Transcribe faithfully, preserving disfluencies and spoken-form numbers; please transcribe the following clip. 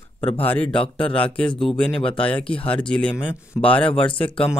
प्रभारी डॉक्टर राकेश दुबे ने बताया कि हर जिले में बारह वर्ष से कम।